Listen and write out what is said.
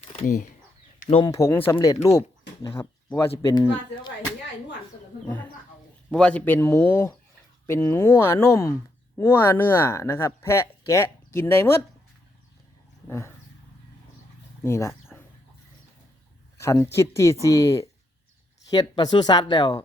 นี่ นมผงสำเร็จรูปนะครับ บ่ว่าสิเป็น ว่าสิเอาไว้ให้ยายนวล บ่ว่าสิเป็นหมู เป็นงัวนม งัวเนื้อนะครับ แพะแกะกินได้หมดนะ นี่ล่ะ คันคิดที่สิเฮ็ดปศุสัตว์แล้ว